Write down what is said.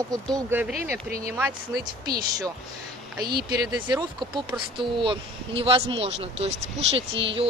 Могут долгое время принимать сныть в пищу. И передозировка попросту невозможна. То есть кушать ее